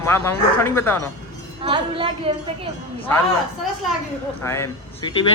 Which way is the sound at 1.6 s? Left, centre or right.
Centre.